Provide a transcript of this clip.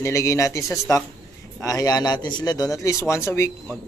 Nilagay natin sa stock, hayaan natin sila doon at least once a week.